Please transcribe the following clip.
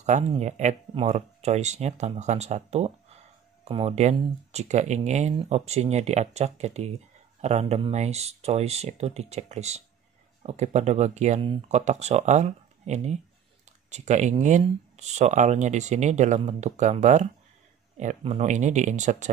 Ya, add more choice-nya tambahkan satu. Kemudian jika ingin opsinya diacak, jadi randomize choice itu di checklist. Oke, pada bagian kotak soal ini, jika ingin soalnya di sini dalam bentuk gambar, ya, menu ini di insert.